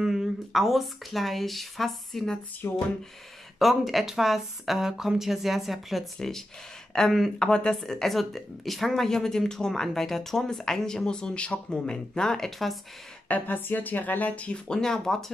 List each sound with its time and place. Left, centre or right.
0.0 s speech: centre
2.6 s speech: left
3.5 s a woman's voice: centre
7.3 s a woman's voice: centre
13.3 s speech: left
14.7 s a woman's voice: centre